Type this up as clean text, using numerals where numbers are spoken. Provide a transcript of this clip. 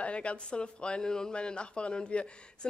Eine ganz tolle Freundin und meine Nachbarin und wir sind